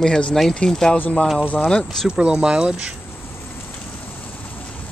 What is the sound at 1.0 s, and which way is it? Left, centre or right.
Speech, left.